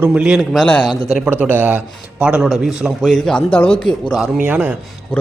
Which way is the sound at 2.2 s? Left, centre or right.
Centre.